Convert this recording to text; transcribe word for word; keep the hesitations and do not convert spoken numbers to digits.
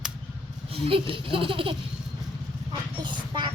Hindi na. Artista.